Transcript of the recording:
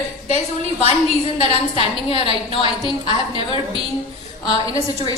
There's only one reason that I'm standing here right now. I think I have never been in a situation.